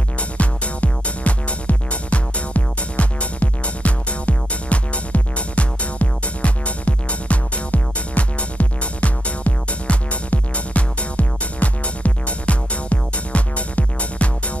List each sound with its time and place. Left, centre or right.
0.2 s music: left